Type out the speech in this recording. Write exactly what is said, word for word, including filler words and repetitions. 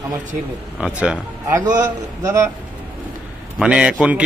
আমার ছেলে। আচ্ছা। আগে দাদা মানে এখন কি?